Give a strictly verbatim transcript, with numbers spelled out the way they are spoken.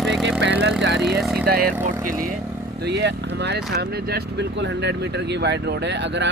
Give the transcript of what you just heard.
के पैरेलल जा रही है सीधा एयरपोर्ट के लिए। तो ये हमारे सामने जस्ट बिल्कुल हंड्रेड मीटर की वाइड रोड है। अगर आप।